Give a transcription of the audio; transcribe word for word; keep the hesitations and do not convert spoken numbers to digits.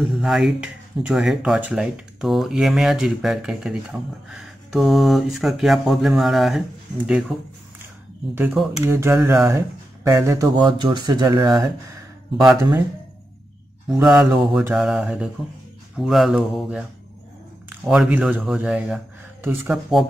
Light जो है torch light, तो ये मैं आज रिपेयर करके दिखाऊंगा। तो इसका क्या प्रॉब्लम आ रहा है देखो, देखो ये जल रहा है, पहले तो बहुत ज़ोर से जल रहा है, बाद में पूरा लो हो जा रहा है। देखो पूरा लो हो गया और भी लो हो जाएगा। तो इसका प्रॉब्लम।